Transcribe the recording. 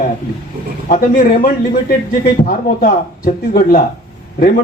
आहे आपली. आता मी रेमंड लिमिटेड जे काही फार्म होता छत्तीसगडला, रेमंड.